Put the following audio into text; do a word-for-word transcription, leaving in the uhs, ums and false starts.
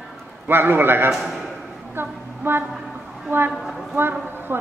วาดรูปอะไรครับ ก็วาด วาดวาดคน